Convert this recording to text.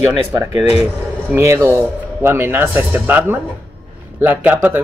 Para que dé miedo o amenaza a este Batman. La capa también.